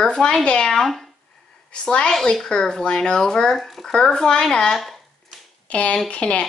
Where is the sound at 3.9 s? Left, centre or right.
Centre.